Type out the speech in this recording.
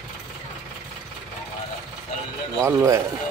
Valve.